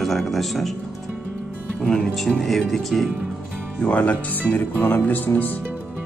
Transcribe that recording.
Arkadaşlar. Bunun için evdeki yuvarlak cisimleri kullanabilirsiniz.